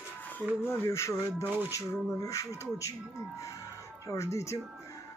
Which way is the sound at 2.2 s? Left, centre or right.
Left.